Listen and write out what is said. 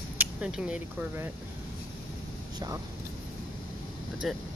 1980 Corvette. So, that's it.